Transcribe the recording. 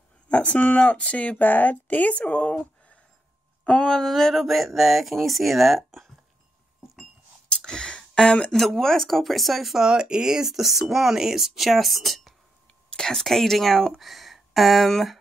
That's not too bad. These are all, oh, a little bit there. Can you see that? The worst culprit so far is the swan. It's just cascading out.